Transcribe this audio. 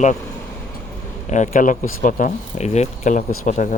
কেলাকুচ পাতা, এই যে কেলাকুচ পাতা গাছ।